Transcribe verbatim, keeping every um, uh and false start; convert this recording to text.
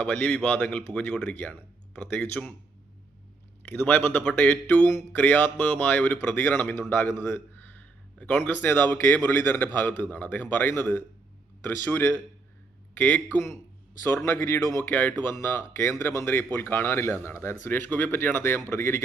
വലിയ വിവാദങ്ങൾ പുകഞ്ഞുകൊണ്ടിരിക്കുകയാണ്. പ്രത്യേകിച്ചും ഇതുമായി ബന്ധപ്പെട്ട ഏറ്റവും ക്രിയാത്മകമായ ഒരു പ്രതികരണം ഇന്നുണ്ടാകുന്നത് കോൺഗ്രസ് നേതാവ് കെ മുരളീധരന്റെ ഭാഗത്തു നിന്നാണ്. അദ്ദേഹം പറയുന്നത്, തൃശ്ശൂര് കേക്കും സ്വർണ്ണ കിരീടവുമൊക്കെ ആയിട്ട് വന്ന കേന്ദ്രമന്ത്രി ഇപ്പോൾ കാണാനില്ല എന്നാണ്. അതായത് സുരേഷ് ഗോപിയെ പറ്റിയാണ് അദ്ദേഹം പ്രതികരിക്കുന്നത്.